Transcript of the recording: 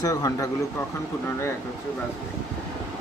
ঘণ্টাগুলো কখন পুনরায় একত্রে বাজবে?